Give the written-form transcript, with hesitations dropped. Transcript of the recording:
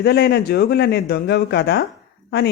విడుదలైన జోగులనే దొంగవు కదా అని.